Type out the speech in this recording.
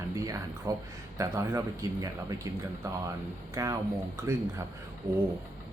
ารดีอาหารครบ แต่ตอนที่เราไปกินเนี่ยเราไปกินกันตอน9โมงครึ่งครับ โอ้